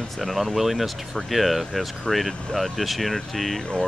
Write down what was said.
And an unwillingness to forgive has created disunity or